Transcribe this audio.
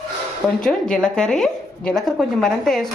కొంచెం జీలకర్ర కొంచెం మరింత.